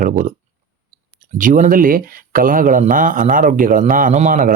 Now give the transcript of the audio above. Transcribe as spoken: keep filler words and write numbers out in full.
ಹೇಳ್ಬೋದು. ಜೀವನದಲ್ಲಿ ಕಲಹಗಳನ್ನು, ಅನಾರೋಗ್ಯಗಳನ್ನು, ಅನುಮಾನಗಳನ್ನು.